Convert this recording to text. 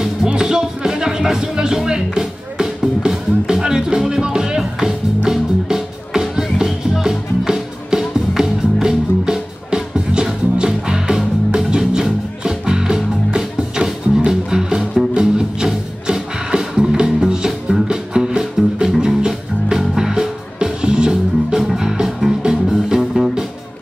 On chauffe, c'est la dernière animation de la journée. Allez, tout le monde les mains en l'air.